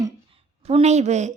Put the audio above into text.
புனைவு.